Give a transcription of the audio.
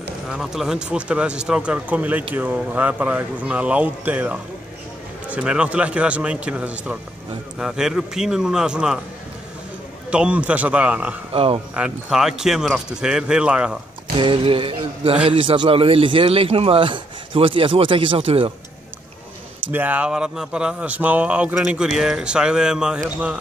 Það er náttúrulega hundfúlt þegar þessir strákar koma í leiki og það er bara eitthvað svona ládeyða sem er náttúrulega ekki það sem einkennir þessa stráka. Þannig að þeir eru pínu núna svona domm þessa dagana. En það kemur aftur, þeir laga það. Það heyrðist allavega vel í þér í leiknum að þú varst ekki sáttur við þá. Já, það var þarna bara smá ágreiningur. Ég sagði þeim að hérna,